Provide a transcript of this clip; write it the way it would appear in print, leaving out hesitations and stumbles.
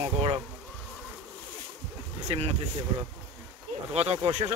Ankor la. Sé monté, sé voilà. A droit ankor, shèrsh.